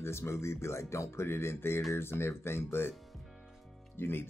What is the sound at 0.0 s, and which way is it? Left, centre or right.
Speech, left.